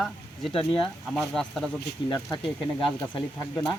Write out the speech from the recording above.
যেটা নিয়ে আমার রাস্তাটা যদি ক্লিয়ার থাকে, এখানে গাছগাছালি থাকবে না।